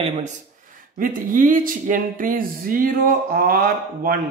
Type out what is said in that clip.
Elements with each entry 0 or 1.